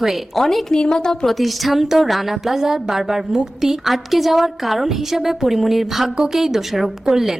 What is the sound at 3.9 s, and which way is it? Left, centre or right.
A woman's voice, centre.